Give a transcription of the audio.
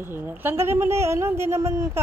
Hingal. Tanggalin mo na yung ano, hindi naman.